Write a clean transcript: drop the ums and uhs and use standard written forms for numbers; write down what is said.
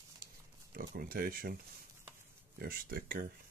Documentation, your sticker.